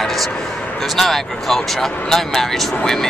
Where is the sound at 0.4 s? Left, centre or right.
Centre.